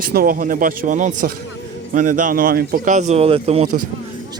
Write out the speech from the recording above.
Нового не бачу в анонсах. Ми недавно вам і показували, тому тут.